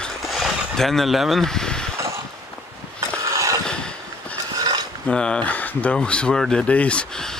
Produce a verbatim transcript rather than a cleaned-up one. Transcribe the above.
ten, eleven. Uh, those were the days.